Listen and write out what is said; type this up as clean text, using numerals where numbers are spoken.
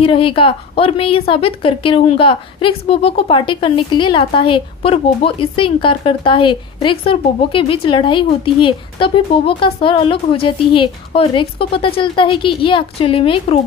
रहेगा और मैं ये साबित करके रहूंगा। रेक्स बोबो को पार्टी करने के लिए लाता है पर बोबो इससे इनकार करता है। रेक्स और बोबो के बीच लड़ाई होती है, तभी बोबो का सर अलग हो जाती है और रेक्स को पता चलता है कि ये एक्चुअली में एक रोबोट।